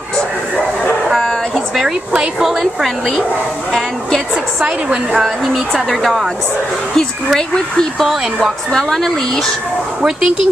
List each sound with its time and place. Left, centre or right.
2.4 s speech: centre
4.6 s a woman's voice: right
5.2 s speech: centre
7.3 s speech: centre
10.0 s speech: centre